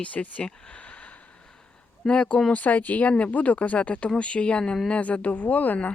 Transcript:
Місяці. На якому сайті, я не буду казати, тому що я ним не задоволена.